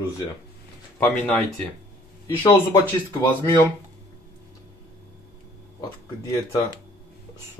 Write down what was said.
Друзья, поминайте. Еще зубочистку возьмем. Вот где-то.